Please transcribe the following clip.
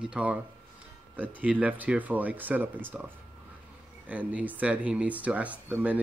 Guitar that he left here for like setup and stuff. And he said he needs to ask the manager.